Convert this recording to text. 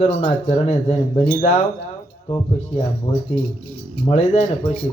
ગુરુના ચરણે જઈને બની જાવ તો પછી આ મોતી મળી જાય ને પછી.